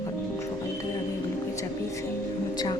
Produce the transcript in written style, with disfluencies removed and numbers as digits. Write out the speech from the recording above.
কারণ সকাল থেকে আগে এগুলোকে চাপিয়েছি, আমার চা।